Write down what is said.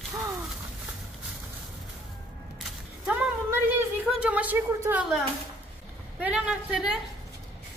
Tamam, bunları yeriz. İlk önce Maşa'yı kurtaralım. Ver anahtarı.